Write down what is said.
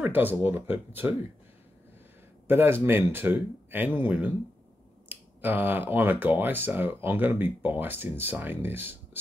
It does a lot of people too. But as men too, and women, I'm a guy, so I'm going to be biased in saying this.